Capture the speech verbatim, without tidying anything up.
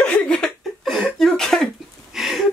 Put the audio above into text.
You came.